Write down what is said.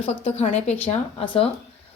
फक्त खाण्यापेक्षा असं.